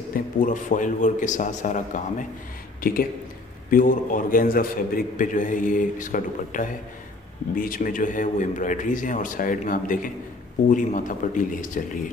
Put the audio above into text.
सकते हैं पूरा फॉइल वर्क के साथ सारा काम है, ठीक है। Pure organza fabric पे जो है ये इसका दुपट्टा है, बीच में जो है वो एम्ब्रॉयडरीज हैं और साइड में आप देखें पूरी माथा पट्टी लेस चल रही है।